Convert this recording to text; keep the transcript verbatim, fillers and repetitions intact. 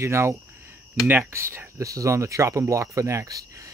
Out next. This is on the chopping block for next.